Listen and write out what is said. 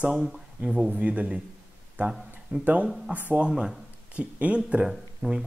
Envolvida ali, tá? Então, a forma que entra no